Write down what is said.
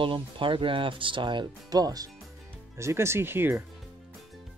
Paragraph style, but as you can see here,